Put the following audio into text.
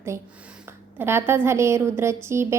तर आता झाले रुद्रची.